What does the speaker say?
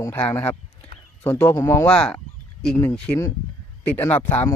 ลงทางนะครับ ส่วนตัวผมมองว่าอีกหนึ่งชิ้นติดอันดับ 3